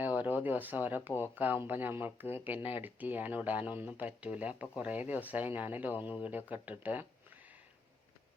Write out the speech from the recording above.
ഓരോ ദിവസം ഓരോ പോക്കാവുമ്പോൾ നമ്മൾക്ക് പിന്നെ എഡിറ്റ് ചെയ്യാനും ഇടാനൊന്നും പറ്റില്ല. അപ്പോൾ കുറേ ദിവസമായി ഞാൻ ലോങ് വീഡിയോ ഒക്കെ ഇട്ടിട്ട്.